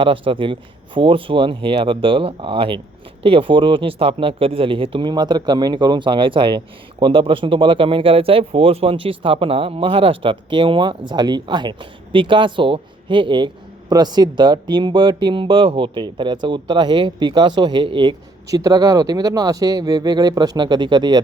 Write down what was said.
महाराष्ट्रातील force one हे आता दल आहे. ठीक आहे. फोर्स वनची स्थापना कधी झाली हे तुम्ही मात्र कमेंट करून सांगायचं आहे. कोणता प्रश्न तुम्हाला कमेंट करायचा आहे? फोर्स वनची स्थापना महाराष्ट्रात केव्हा झाली आहे? पिकासो हे एक प्रसिद्ध टिंब टिंब होते. तर याचं उत्तर आहे पिकासो हे एक चित्रकार होते. मित्रांनो, असे वेगवेगळे प्रश्न कधी कधी.